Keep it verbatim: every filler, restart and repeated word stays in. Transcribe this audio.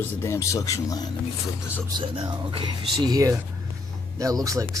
The damn suction line. Let me flip this upside down. Okay, if you see here, that looks like